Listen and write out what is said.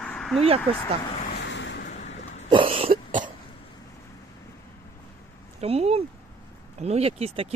Ну, якось так. Тому, ну, якісь такі.